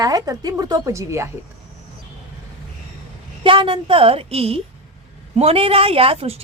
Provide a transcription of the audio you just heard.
आहे? तर ती मृतोपजीवी आहेत. त्यानंतर ई, मोनेरा या सृष्टी.